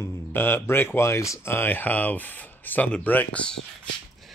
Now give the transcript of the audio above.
Brake wise, I have standard brakes.